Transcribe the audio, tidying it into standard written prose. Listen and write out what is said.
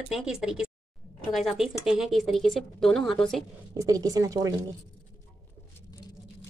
सकते हैं कि इस तरीके से, तो गाइस आप देख सकते हैं कि इस तरीके से दोनों हाथों से इस तरीके से निचोड़ लेंगे।